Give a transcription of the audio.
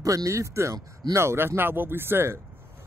Beneath them. No, that's not what we said.